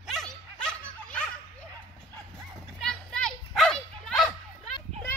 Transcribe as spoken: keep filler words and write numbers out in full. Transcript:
Frem, rij, rij, rij, rij.